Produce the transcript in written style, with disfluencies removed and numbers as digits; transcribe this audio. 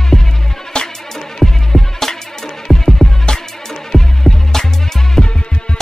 (no speech)